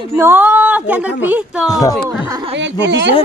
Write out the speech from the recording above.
No, aquí anda el pisto. En el teléfono.